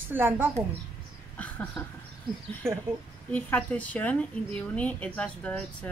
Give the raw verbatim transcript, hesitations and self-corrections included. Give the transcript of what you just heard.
Zu lernen? Warum? Ich hatte schon in der Uni etwas Deutsch.